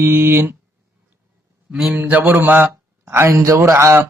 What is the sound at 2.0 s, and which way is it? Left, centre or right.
Mantra, right.